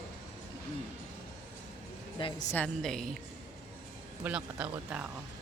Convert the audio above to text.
Dahil Sunday, walang katao-tao.